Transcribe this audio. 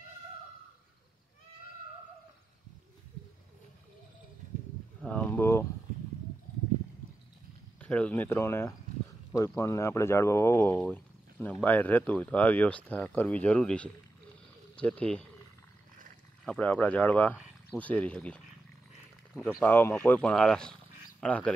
આંબો ખેડૂત મિત્રોને કોઈ પણ આપણે ઝાડવા વાવવો હોય અને બહાર રહેતું હોય તો આ વ્યવસ્થા કરવી જરૂરી છે, જેથી આપણે આપણા ઝાડવા ઉછેરી શકીએ. કેમ કે પાવામાં કોઈ પણ આળા કરે.